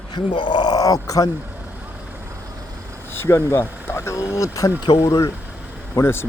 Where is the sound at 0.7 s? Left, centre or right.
Left.